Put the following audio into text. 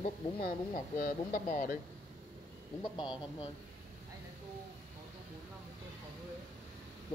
Bún bắp bò đi. Bún bắp bò không thôi. Anh lấy tô có tô 45 với tô 60 ấy.